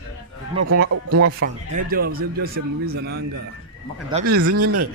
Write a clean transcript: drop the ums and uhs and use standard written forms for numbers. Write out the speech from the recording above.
Kumara kunywa fanta. Naho ibyo bavuze byose mubizana aha ngaha. Ndabizi nyine.